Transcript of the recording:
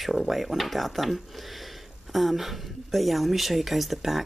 Pure white when I got them. But yeah, let me show you guys the back.